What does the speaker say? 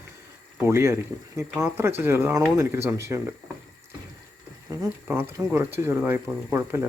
പൊളിയായിരിക്കും. ഈ പാത്രം വെച്ച് ചെറുതാണോ എന്ന് എനിക്കൊരു സംശയമുണ്ട്. പാത്രം കുറച്ച് ചെറുതായിപ്പോയി, കുഴപ്പമില്ല.